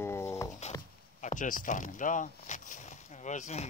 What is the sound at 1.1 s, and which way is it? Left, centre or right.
Speech, left.